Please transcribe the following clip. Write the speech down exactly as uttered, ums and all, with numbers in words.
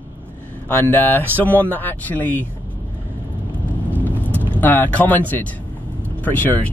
And uh, someone that actually uh, commented, pretty sure it was